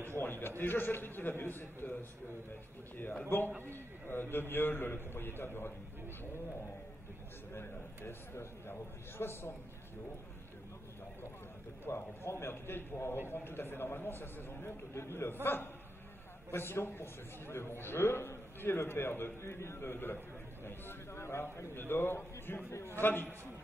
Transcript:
En liberté. Joshua Tree qui va mieux, c'est ce que m'a expliqué Alban de Mieulle, le propriétaire du Ras du Bourgeon, en début de semaine à test. Il a repris 70 kilos. Il a encore un peu de poids à reprendre, mais en tout cas, il pourra reprendre tout à fait normalement sa saison de monte 2020. Voici donc pour ce fils de Montjeu, qui est le père de une de la poule du poulain ici, par une d'or du Granit.